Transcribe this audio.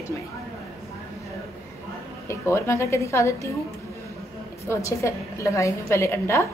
में। एक और मैं करके दिखा देती हूँ। इसको अच्छे से लगाएंगे पहले अंडा।